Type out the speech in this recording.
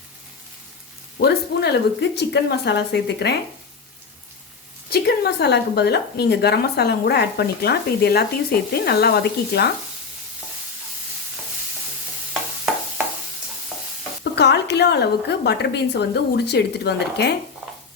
ஒரு ஸ்பூன் அளவுக்கு சிக்கன் மசாலா சேர்த்துக்கிறேன். சிக்கன் மசாலாவுக்கு பதிலாக நீங்கள் கரம் மசாலா கூட ஆட் பண்ணிக்கலாம். இப்போ இது எல்லாத்தையும் சேர்த்து நல்லா வதக்கிக்கலாம். இப்போ 1/4 கிலோ அளவுக்கு பட்டர் பீன்ஸை வந்து உரித்து எடுத்துகிட்டு வந்திருக்கேன்.